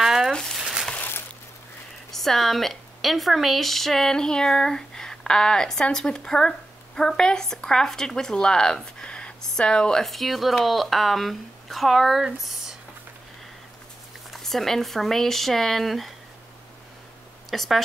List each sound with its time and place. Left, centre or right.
0.0 s crumpling: centre
0.3 s crumpling: centre
0.6 s crumpling: centre
2.0 s a woman's voice: centre
14.3 s speech: centre
17.5 s speech: centre